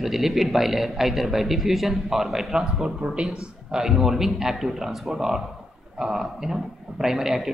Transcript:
Through the lipid bilayer, either by diffusion or by transport proteins involving active transport or primary active.